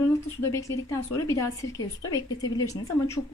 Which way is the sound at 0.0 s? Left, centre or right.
Centre.